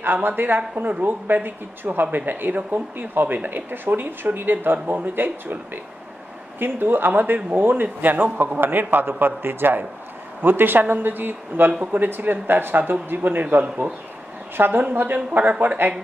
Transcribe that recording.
আমাদের আর কোনো রোগ ব্যাধি কিচ্ছু হবে না, এরকমটি হবে না। এটা শরীর শরীরের ধর্ম অনুযায়ী চলবে, কিন্তু আমাদের মন যেন ভগবানের পাদপদ্মে যায়। ভূতেশানন্দজি গল্প করেছিলেন তার সাধক জীবনের গল্প। সাধন ভজন করার পর এক